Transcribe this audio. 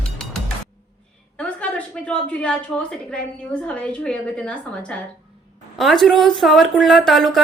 નમસ્કાર દર્શક મિત્રો, આપ જોઈ રહ્યા છો city crime news. હવે જોઈએ અગત્યના સમાચાર. આજરોજ સાવરકુંડલા તાલુકા.